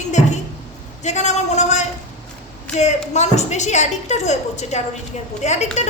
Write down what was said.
দেখি, যেখানে আমার মনে হয় যে মানুষ বেশি অ্যাডিক্টেড হয়ে পড়ছে ট্যারো রিডিংয়ের প্রতি, অ্যাডিক্টেড।